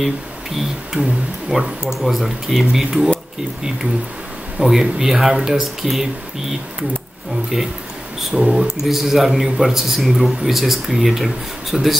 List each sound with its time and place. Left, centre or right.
1.0 s speech: right
1.5 s speech: centre
2.0 s speech: centre
4.6 s speech: centre
7.5 s a man's voice: centre